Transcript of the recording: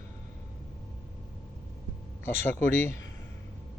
আশা করি।